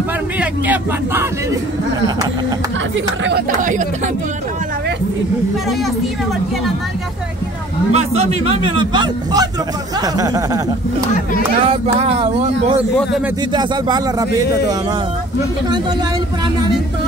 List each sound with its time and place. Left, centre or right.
0.4 s speech: centre
3.3 s speech: right
7.9 s a man's voice: right
11.5 s a man's voice: right
13.5 s a man's voice: centre